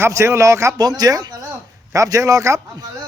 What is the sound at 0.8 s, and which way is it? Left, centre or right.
Speech, right.